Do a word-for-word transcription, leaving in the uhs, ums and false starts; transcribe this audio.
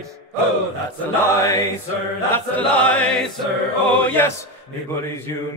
Oh, that's a lie, sir, that's a lie, sir. Oh yes, me bullies, you.